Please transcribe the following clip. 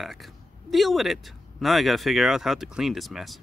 Deal with it. Now I gotta figure out how to clean this mess.